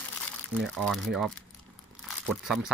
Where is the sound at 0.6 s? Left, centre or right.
Centre.